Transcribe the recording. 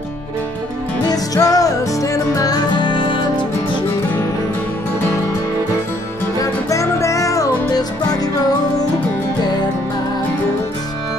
Mistrust and a mind to achieve. Got to ramble down this rocky road and gather my books.